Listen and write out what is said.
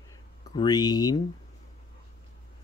Green.